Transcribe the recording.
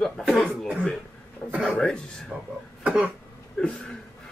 Up my face a little bit. That's outrageous. My fault.